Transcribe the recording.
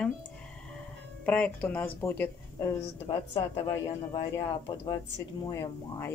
Проект у нас будет с 20 января по 27 мая.